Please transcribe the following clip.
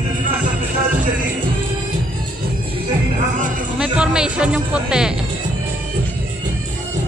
May formation yung puti.